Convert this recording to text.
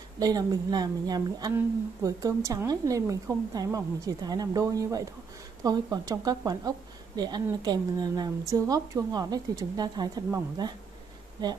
Đây là mình làm ở nhà mình ăn với cơm trắng ấy, nên mình không thái mỏng, mình chỉ thái làm đôi như vậy thôi. Thôi còn trong các quán ốc để ăn kèm làm dưa góp chua ngọt đấy thì chúng ta thái thật mỏng ra. Đấy.